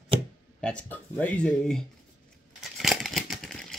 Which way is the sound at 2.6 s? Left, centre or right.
Centre.